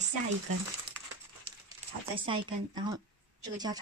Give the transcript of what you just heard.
下一根，好，再下一根，然后这个交叉。